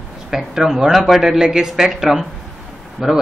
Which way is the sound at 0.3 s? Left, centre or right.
Centre.